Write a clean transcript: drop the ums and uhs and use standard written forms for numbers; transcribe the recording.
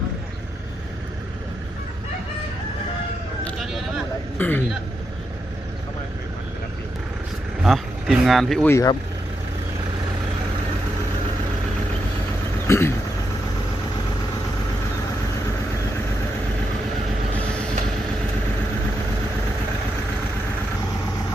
อ่ะทีมงานพี่อุ้ยครับ